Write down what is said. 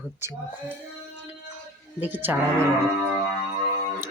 হচ্ছে দেখুন, দেখি চারা বেরোবে।